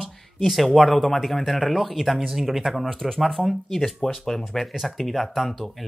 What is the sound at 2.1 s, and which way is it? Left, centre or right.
Speech, centre.